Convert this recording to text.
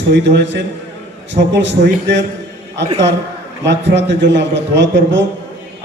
শহীদ হয়েছেন, সকল শহীদদের আত্মার মাগফিরাতের জন্য আমরা দোয়া করব।